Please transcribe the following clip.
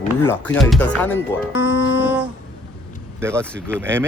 몰라. 그냥 일단 사는 거야. 내가 지금.